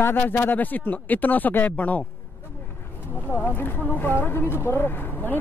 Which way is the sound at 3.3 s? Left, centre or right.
Left.